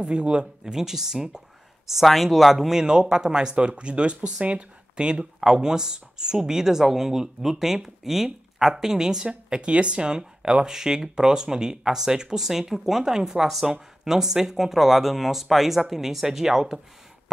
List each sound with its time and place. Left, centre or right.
0.0 s speech: right
0.7 s speech: centre
2.8 s speech: centre
9.5 s speech: right; by 16.8 s centre